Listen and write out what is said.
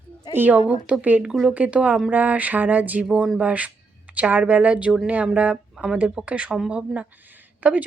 এই অভুক্ত পেটগুলোকে তো আমরা সারা জীবন বা চার বেলার জন্যে আমরা আমাদের পক্ষে সম্ভব না। তবে।